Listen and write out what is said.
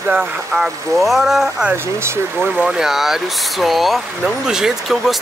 Agora a gente chegou em Balneário, só não do jeito que eu gostei.